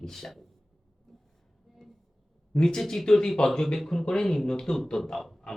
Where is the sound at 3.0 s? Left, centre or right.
Centre.